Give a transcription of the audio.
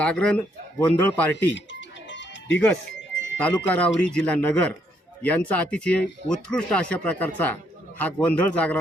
जागरण गोंधळ पार्टी डिगस, तालुका राहुरी, जिल्हा नगर यांचा अतिशय उत्कृष्ट अशा प्रकारचा हा गोंधळ जागरण.